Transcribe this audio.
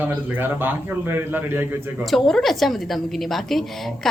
പറ്റത്തില്ല, കാരണം ബാക്കിയുള്ള എല്ലാം റെഡിയാക്കി വെച്ചേക്കുവാണ്. ചോറൂടെ വെച്ചാൽ മതി നമുക്കിനി ബാക്കി.